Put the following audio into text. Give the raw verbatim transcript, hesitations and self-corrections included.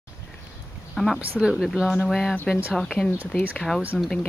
I'm absolutely blown away. I've been talking to these cows and been